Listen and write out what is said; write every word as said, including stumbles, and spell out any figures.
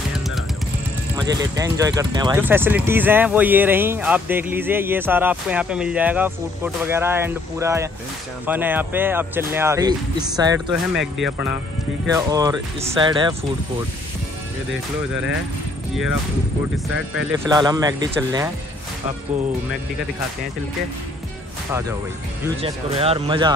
अंदर आ जाओ, मज़े लेते हैं, एंजॉय करते हैं भाई। जो फैसिलिटीज़ हैं वो ये रही, आप देख लीजिए। ये सारा आपको यहाँ पे मिल जाएगा, फूड कोर्ट वगैरह एंड पूरा फन है यहाँ पे। अब चलने आगे। इस साइड तो है मैकडी अपना, ठीक है, और इस साइड है फूड कोर्ट, ये देख लो इधर है, ये रहा फूड कोर्ट इस साइड। पहले फ़िलहाल हम मैकडी चल रहे हैं, आपको मैकडी का दिखाते हैं चल के। आ जाओ भाई, व्यू चेक करो यार, मज़ा।